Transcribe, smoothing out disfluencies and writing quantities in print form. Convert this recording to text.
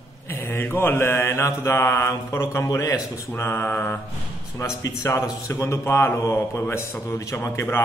Il gol è nato da un po' rocambolesco su una spizzata sul secondo palo, poi è stato, diciamo, anche bravo.